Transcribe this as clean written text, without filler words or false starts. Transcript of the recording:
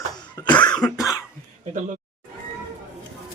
এটা।